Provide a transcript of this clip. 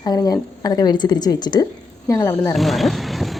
അങ്ങനെ ഞാൻ അതൊക്കെ മേടിച്ച് തിരിച്ച് വെച്ചിട്ട് ഞങ്ങൾ അവിടെ നിന്ന് ഇറങ്ങുവാണ്.